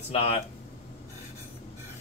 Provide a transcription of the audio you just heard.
It's not.